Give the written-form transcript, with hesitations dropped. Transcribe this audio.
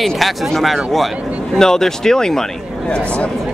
Paying taxes no matter what. No, they're stealing money.